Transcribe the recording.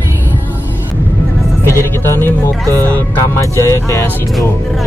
Oke, jadi kita nih mau ke Kamajaya Kreasindo.